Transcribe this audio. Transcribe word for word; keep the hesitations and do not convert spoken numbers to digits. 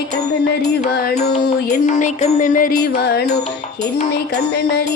கந்தன் அறிவானோ, என்னை கந்தன் அறிவானோ, என்னை கந்தன் அறி.